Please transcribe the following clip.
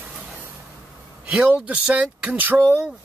Hill descent control.